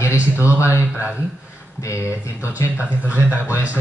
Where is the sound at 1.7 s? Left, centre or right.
Left.